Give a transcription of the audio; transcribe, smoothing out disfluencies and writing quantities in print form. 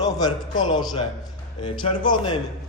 Rower w kolorze czerwonym.